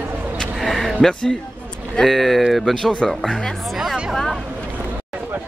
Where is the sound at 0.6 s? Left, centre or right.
Centre.